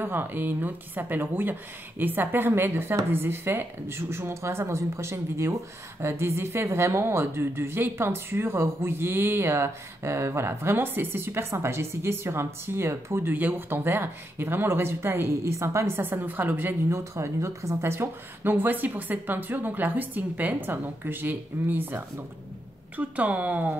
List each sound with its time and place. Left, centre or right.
0.0 s a woman's voice: right
13.3 s a woman's voice: right
16.0 s speech: right
17.1 s speech: right
22.9 s speech: right